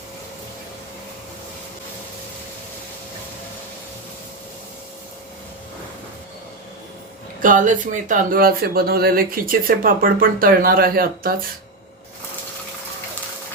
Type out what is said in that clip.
कालच मी तांदूळाचे बनवलेले खिचीचे पापड पण तळणार आहे आत्ताच.